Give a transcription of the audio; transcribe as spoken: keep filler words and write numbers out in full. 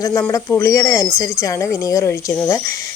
നമ്മുടെ പുളിയുടെ അനുസരിച്ചാണ് വിനീഗർ ഒഴിക്കുന്നത്.